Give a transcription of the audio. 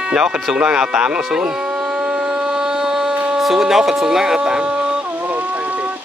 Nhó khửn sung ꞌnọi au tám ꞌnọ sú. Sú nhó khửn sung ꞌnọi au tám.